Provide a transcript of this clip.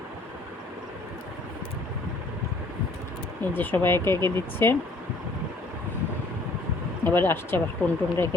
এই যে সবাই একে একে দিচ্ছে। এবার আসছে আবার ফোন টোন রেখে।